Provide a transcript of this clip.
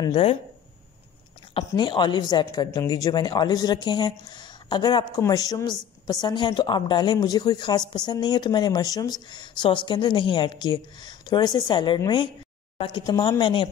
अंदर अपने olives add कर दूंगी, जो मैंने ऑलिव्स रखे हैं। अगर आपको मशरूम्स पसंद हैं तो आप डालें, मुझे कोई ख़ास पसंद नहीं है तो मैंने मशरूम्स सॉस के अंदर नहीं ऐड किए। थोड़े से सैलड में, बाकी तमाम मैंने।